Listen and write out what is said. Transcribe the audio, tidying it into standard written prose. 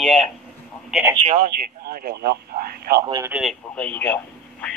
Get a charger. I don't know. Can't believe I did it, but there you go.